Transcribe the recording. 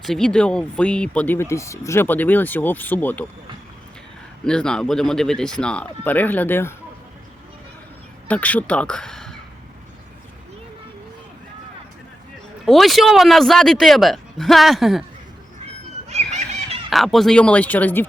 Це відео ви подивитесь, вже подивились його в суботу. Не знаю, будемо дивитись на перегляди. Так що так. Ось вона ззади тебе. Ха. А познайомилась вчора з дівчиною.